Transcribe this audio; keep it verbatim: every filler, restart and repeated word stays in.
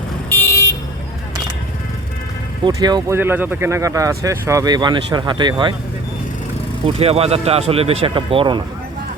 পুঠিয়া উপজেলা যত কেনাকাটা আছে সব এই বানেশ্বর হাটেই হয়। পুঠিয়া বাজারটা আসলে বেশি একটা বড় না।